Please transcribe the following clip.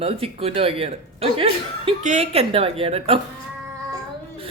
അത് ചിക്കുവിന്റെ വകയാണ്. Okay, cake എന്റെ വകയാണ് കേട്ടോ.